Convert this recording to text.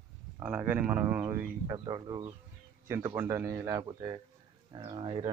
అలాగని మనం ఈ పెద్దవాళ్ళు చింతపండు అని లేకపోతే ఐరన్.